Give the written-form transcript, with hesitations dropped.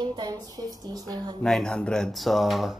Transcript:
Times 50 is 900. 900. So,